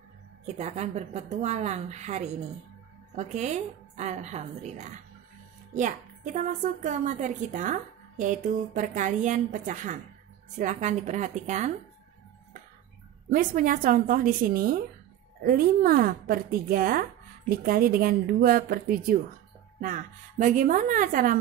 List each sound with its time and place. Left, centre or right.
0.6 s a woman's voice: right
13.3 s a woman's voice: right